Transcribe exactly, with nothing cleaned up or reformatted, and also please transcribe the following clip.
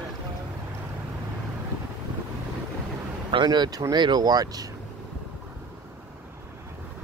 Under a tornado watch.